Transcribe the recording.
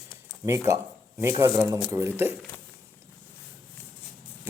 మీకా గ్రంథముకు వెళితే.